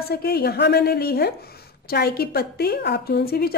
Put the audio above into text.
सके। यहाँ मैंने ली है चाय की पत्ती, आप जो सी भी।